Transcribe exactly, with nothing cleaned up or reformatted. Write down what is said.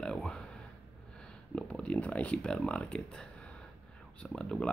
Nu pot intra în hipermarket. O să mă duc la